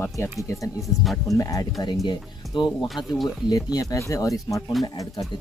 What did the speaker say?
आपके एप्लीकेशन इस स्मार्टफोन में ऐड करेंगे। तो वहाँ से वो लेती हैं पैसे और स्मार्टफोन में ऐड करते।